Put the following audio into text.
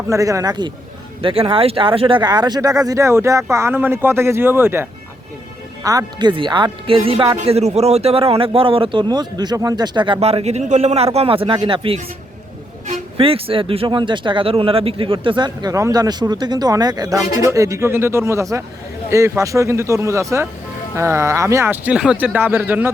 আপনার এখানে নাকি? দেখেন হাইস্ট 250 টাকা। 250 টাকা যেটা, ওইটা আনুমানিক কত কেজি হবে? ওইটা 8 কেজি, 8 কেজি বা 8 কেজির উপরেও হতে পারে। অনেক বড় বড় তরমুজ 250 টাকা। আর বার্গেনিং করলে মানে আর কম আছে নাকি? না, ফিক্স ফিক্স 250 টাকা ধরে ওনারা বিক্রি করতেছেন। রমজানের শুরুতে কিন্তু অনেক দাম ছিল। এদিকেও কিন্তু তরমুজ আছে, এই পাশেও কিন্তু তরমুজ আছে। আমি আসছিলাম হচ্ছে ডাবের জন্য।